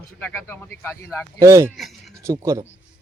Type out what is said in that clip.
টাকা তো আমাদের কাজে লাগছে। এই চুপ করো।